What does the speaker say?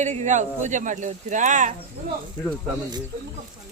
ಪೂಜೆ ಮಾಡ್ಲಿ ಒಂಚೂರಾ. ಇಡು ಸ್ವಾಮೀಜಿ.